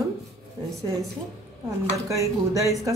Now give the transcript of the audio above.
ऐसे ऐसे अंदर का ये गूदा इसका।